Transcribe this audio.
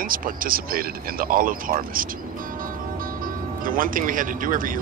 Participated in the olive harvest. The one thing we had to do every year.